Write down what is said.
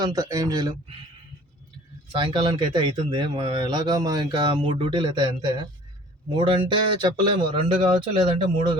అంత ఏం చేయలేం. సాయంకాలానికి అయితే అవుతుంది. ఎలాగా మా ఇంకా 3 డ్యూటీలు అయితే అంతే. 3 అంటే చెప్పలేము, 2 కావచ్చు లేదంటే 3.